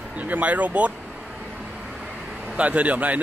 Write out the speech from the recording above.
Những cái máy robot tại thời điểm này.